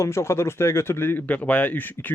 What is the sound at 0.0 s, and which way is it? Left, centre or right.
Speech, left.